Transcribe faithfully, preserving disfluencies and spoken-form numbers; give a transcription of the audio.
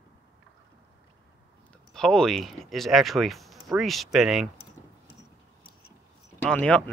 The pulley is actually free spinning on the up.